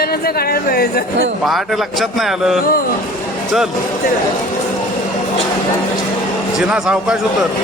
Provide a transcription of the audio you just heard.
काढायला पाहिजे. पहाटे लक्षात नाही आलं. चल जिना, सावकाश उतर.